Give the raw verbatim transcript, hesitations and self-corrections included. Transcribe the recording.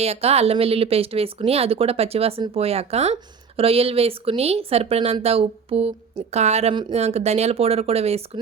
అయ్యాక అల్లం వెల్లుల్లి పేస్ట్ వేసుకుని అది కూడా పచ్చివాసన పోయాక రొయ్యలు వేసుకుని సరిపడినంత ఉప్పు, కారం, ధనియాల పౌడర్ కూడా వేసుకుని.